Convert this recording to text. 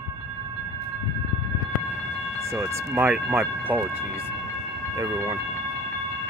So it's my apologies, everyone.